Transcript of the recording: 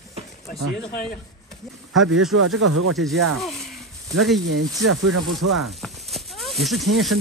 把鞋子换一下。还别说，这个荷花姐姐啊，那个演技啊非常不错啊，也是天生。